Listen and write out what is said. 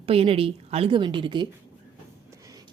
இப்போ என்னடி அழுக வேண்டியிருக்கு?